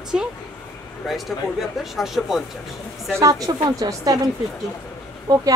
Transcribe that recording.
প্রাইসটা পড়বে আপনার 750। 750, 750। ওকে।